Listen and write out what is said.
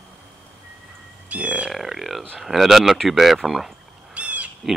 Yeah, there it is. And it doesn't look too bad from, you